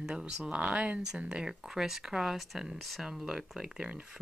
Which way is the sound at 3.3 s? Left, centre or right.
Centre.